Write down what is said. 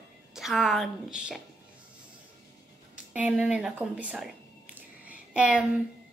Kanske. Med mina kompisar.